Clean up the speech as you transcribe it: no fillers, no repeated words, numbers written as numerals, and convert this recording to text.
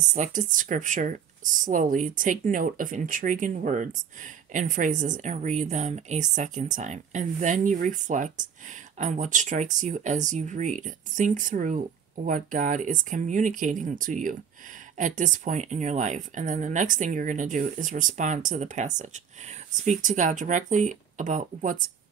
Selected scripture slowly, take note of intriguing words and phrases and read them a second time. And then you reflect on what strikes you as you read. Think through what God is communicating to you at this point in your life. And then the next thing you're going to do is respond to the passage. Speak to God directly about what's